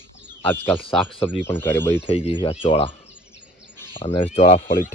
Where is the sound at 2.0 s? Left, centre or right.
Centre.